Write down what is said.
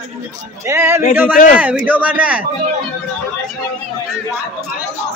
ए video बन रहा है, वीडियो बन रहा है।